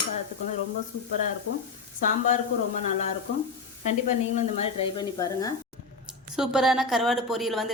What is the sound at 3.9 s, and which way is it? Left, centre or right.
Speech, centre.